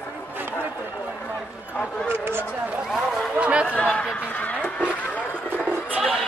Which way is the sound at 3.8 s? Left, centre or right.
Centre.